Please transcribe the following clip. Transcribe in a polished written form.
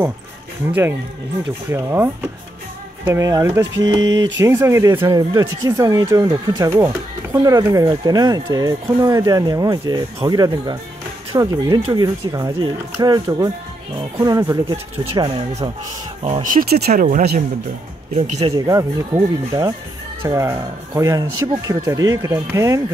굉장히 힘 좋고요. 그 다음에 알다시피 주행성에 대해서는 여러분들 직진성이 좀 높은 차고, 코너라든가 이럴 때는 이제 코너에 대한 내용은 이제 버기라든가 트럭이 뭐 이런 쪽이 솔직히 강하지, 트라이얼 쪽은 코너는 별로 이렇게 좋지가 않아요. 그래서 실제 차를 원하시는 분들, 이런 기자재가 굉장히 고급입니다. 제가 거의 한 15kg짜리, 그 다음 팬, 그